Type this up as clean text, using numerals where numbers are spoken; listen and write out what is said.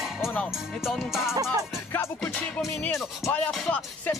Ou não? Então não tá mal. Acabo contigo, menino. Olha só, cê.